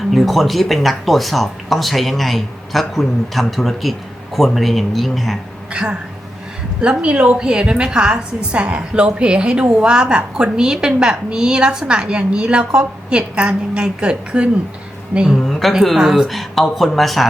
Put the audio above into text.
หรือคนที่เป็นนักตรวจสอบต้องใช้ยังไง ถ้าคุณทำธุรกิจควรมาเรียนอย่างยิ่งฮะ ค่ะ แล้วมี role play ด้วยไหมคะซินแส role play ให้ดูว่าแบบคนนี้เป็นแบบนี้ลักษณะอย่างนี้แล้วก็เหตุการณ์ยังไงเกิดขึ้นใน ก็คือ ในคลาส เอาคนมาสา